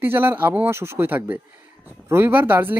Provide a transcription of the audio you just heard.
জেলার আবহাওয়া শুষ্কই থাকবে। রবিবার দার্জিলিং।